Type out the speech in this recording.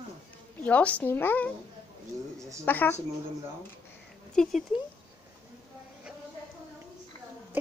Jo, sníme. Bacha. Zase 10 minut jdem dál. Ty.